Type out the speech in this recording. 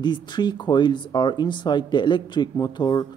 These three coils are inside the electric motor.